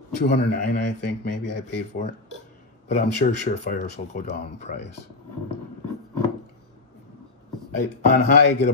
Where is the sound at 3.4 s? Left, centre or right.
Left.